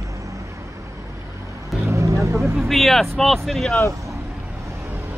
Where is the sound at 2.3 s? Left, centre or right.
Right.